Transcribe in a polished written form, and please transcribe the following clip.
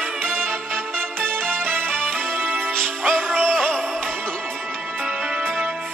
사랑도.